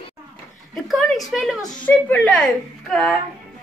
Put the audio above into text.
De Koningsspelen was superleuk.